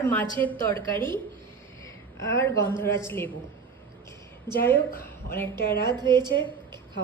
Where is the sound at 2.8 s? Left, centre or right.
Centre.